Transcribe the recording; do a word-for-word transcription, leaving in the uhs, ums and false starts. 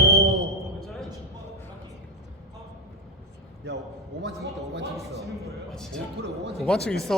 오. 야, 오만씩 있다, 오만씩 있어. 아, 진짜? 그래, 오만씩. 오반칙 있어.